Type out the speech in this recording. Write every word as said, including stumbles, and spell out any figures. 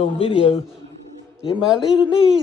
On video. In my little knees.